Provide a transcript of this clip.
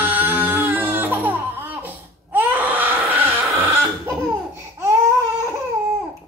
Prima. Está servido.